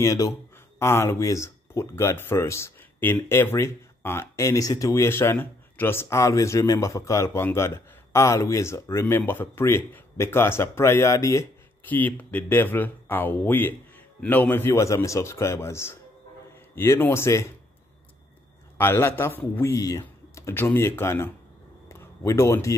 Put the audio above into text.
You do, always put God first in every and any situation. Just always remember fi call upon God. Always remember fi pray, because a prayer day keep the devil away. Now, my viewers and my subscribers, yuh know seh a lot of we Jamaican, we don't